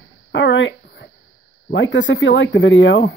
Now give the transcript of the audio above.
All right. Like this if you like the video.